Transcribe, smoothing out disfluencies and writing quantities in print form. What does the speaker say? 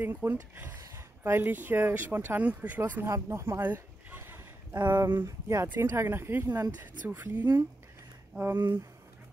Den Grund, weil ich spontan beschlossen habe, nochmal ja, 10 Tage nach Griechenland zu fliegen.